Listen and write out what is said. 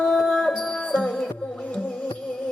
ใส่ปุ๋ย